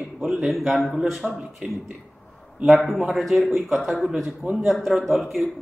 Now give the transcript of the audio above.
বললেন গানগুলো সব লিখে নিতে। লাট্টু মহারাজের ওই কথাগুলো যে কোন যাত্রার দলকে